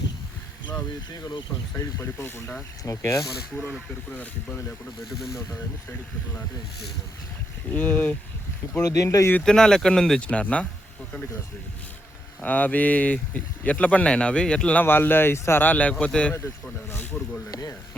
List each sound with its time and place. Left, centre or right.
1.8 s speech: left
4.1 s speech: left
7.7 s speech: left
8.8 s speech: left
9.4 s speech: centre
12.4 s speech: left
14.8 s speech: left; by 17.3 s centre